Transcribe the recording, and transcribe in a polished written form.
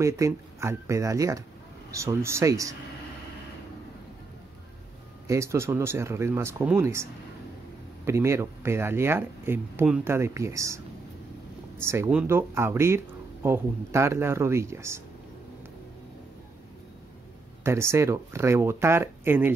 Cometen al pedalear. Son 6. Estos son los errores más comunes. Primero, pedalear en punta de pies. Segundo, abrir o juntar las rodillas. Tercero, rebotar en el